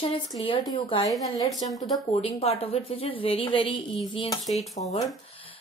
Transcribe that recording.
Is clear to you guys, and let's jump to the coding part of it, which is very, very easy and straightforward.